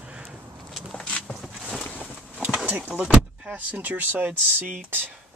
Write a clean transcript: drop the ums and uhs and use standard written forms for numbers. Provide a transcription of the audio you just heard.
Take a look at the passenger side seat.